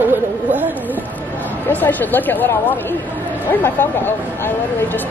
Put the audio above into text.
It away. Guess I should look at what I want to eat. Where'd my phone go? Oh, I literally just